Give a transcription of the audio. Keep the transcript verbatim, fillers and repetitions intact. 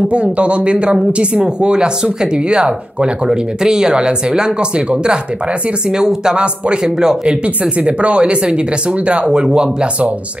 Un punto donde entra muchísimo en juego la subjetividad, con la colorimetría, el balance de blancos y el contraste, para decir si me gusta más, por ejemplo, el Pixel siete Pro, el S veintitrés Ultra o el OnePlus once.